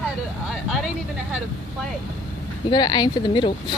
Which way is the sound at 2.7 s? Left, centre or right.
Centre.